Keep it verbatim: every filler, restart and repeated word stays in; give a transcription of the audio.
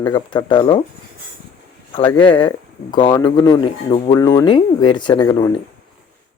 Cup తట్టాలో. అలాగే గానుగ నూనె, నువ్వుల నూనె, వేరుశనగ నూనె.